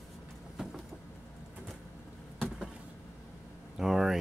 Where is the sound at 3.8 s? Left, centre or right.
Centre.